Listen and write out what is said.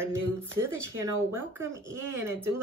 New to the channel, welcome in and do